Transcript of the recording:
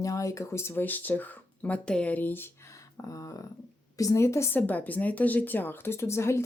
Якихось вищих матерій. Пізнаєте себе, пізнаєте життя. Хтось тут взагалі.